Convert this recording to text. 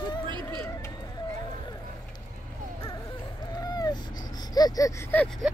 Good braking.